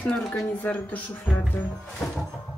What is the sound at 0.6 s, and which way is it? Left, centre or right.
Speech, centre.